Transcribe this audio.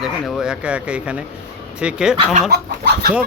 দেখেন ও একা একা এখানে থেকে আমার সব।